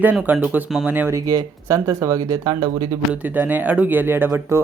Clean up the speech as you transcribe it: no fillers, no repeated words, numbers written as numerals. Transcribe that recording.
ಇದನ್ನು ಕಂಡು ಕುಸುಮ ಮನೆಯವರಿಗೆ ಸಂತಸವಾಗಿದೆ. ತಾಂಡವ್ ಉರಿದು ಬೀಳುತ್ತಿದ್ದಾನೆ. ಅಡುಗೆಯಲ್ಲಿ ಎಡವಟ್ಟು.